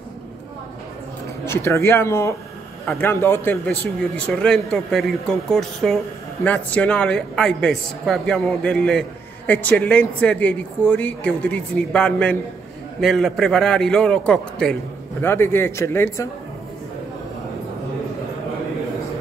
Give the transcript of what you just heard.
Ci troviamo a Grand Hotel Vesuvio di Sorrento per il concorso nazionale AIBES. Qua abbiamo delle eccellenze dei liquori che utilizzano i barman nel preparare i loro cocktail. Guardate che eccellenza!